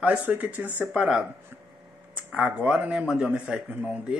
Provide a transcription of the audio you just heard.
Aí isso aí que tinha se separado. Agora, né, mandei uma mensagem pro irmão dele.